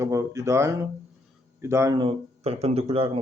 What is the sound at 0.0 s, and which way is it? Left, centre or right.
Speech, centre.